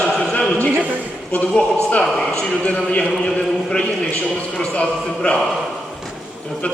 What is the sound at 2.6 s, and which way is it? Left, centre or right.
Speech, left.